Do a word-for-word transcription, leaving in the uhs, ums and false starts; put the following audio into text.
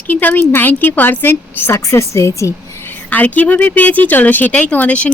কিন্তু আমি ninety percent success পেয়েছি। আর কিভাবে পেয়েছি চলো সেটাই তোমাদের সঙ্গে।